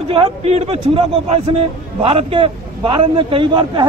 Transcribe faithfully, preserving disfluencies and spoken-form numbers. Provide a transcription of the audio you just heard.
जो है पीठ पे छुरा घोंपा इसने। भारत के भारत ने कई बार।